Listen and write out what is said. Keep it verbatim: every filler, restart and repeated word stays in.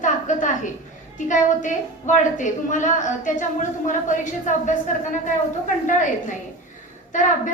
ताकद आहे ती काय होते? वाढते. तुम्हाला अ, त्याच्यामुळे तुम्हाला परीक्षेचा अभ्यास करताना काय होतो? कंटाळा येत नाही. तर अभ्यास.